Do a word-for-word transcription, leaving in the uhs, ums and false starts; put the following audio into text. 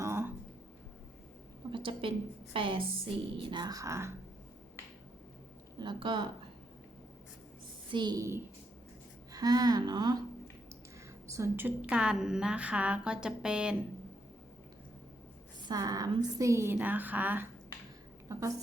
เนาะ มันก็จะเป็นแปดสี่นะคะ แล้วก็ สี่ ห้าเนาะ ส่วนชุดกันนะคะก็จะเป็น สามสี่นะคะ แล้วก็